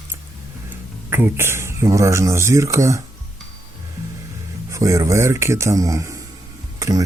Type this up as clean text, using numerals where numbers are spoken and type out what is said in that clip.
Тут зображена зірка, феєрверки там.